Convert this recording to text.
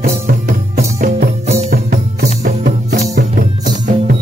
(no speech)